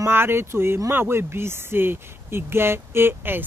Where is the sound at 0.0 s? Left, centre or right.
Right.